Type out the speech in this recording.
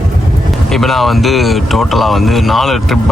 இப்போ நான் வந்து டோட்டலாக வந்து 4 ட்ரிப்.